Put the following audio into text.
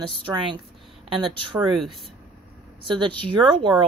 The strength and the truth so that your world.